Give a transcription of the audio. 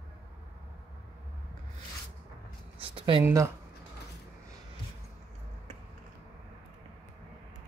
Stupendo.